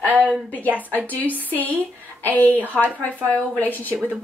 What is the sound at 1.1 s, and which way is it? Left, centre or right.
A woman's voice, left.